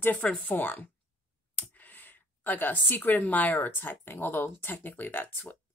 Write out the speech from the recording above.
different form, like a secret admirer type thing, although technically that's what